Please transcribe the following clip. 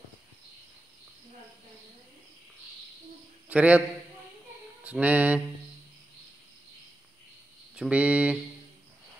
ചെറിയ ചുമ്പി.